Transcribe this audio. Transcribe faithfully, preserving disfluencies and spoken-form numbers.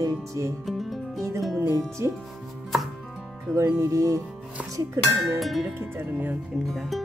일지 이 등분일지 그걸 미리 체크를 하면 이렇게 자르면 됩니다.